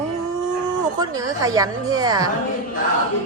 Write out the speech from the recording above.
โอ้ คนหยังขยันแท้